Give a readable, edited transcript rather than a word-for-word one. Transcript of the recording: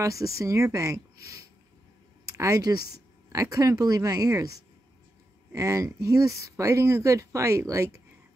This in your bank. I couldn't believe my ears. And he was fighting a good fight. Like,